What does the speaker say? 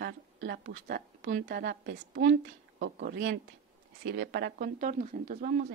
La puntada pespunte o corriente sirve para contornos. Entonces vamos a